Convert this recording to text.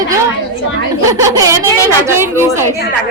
જો એને જોઈને.